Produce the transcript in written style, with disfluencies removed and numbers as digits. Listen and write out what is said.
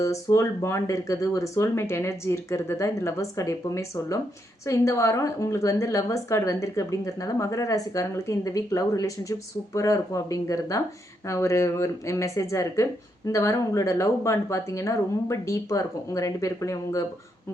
Soul bond இருக்குது, ஒரு soulmate energy இருக்கிறது தான் இந்த லவ்வர்ஸ் கார்டு எப்போவுமே சொல்லும். ஸோ இந்த வாரம் உங்களுக்கு வந்து லவ்வர்ஸ் கார்டு வந்திருக்கு அப்படிங்கிறதுனால மகர ராசிக்காரங்களுக்கு இந்த week love relationship சூப்பராக இருக்கும் அப்படிங்கிறது தான் ஒரு ஒரு மெசேஜாக இருக்குது. இந்த வாரம் உங்களோட லவ் பாண்ட் பார்த்தீங்கன்னா ரொம்ப டீப்பாக இருக்கும். உங்கள் ரெண்டு பேருக்குள்ளேயும் உங்கள்